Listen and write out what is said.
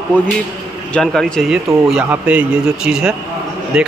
कोई भी जानकारी चाहिए तो यहाँ पे ये जो चीज़ है देख।